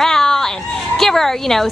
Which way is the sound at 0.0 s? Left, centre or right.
Centre.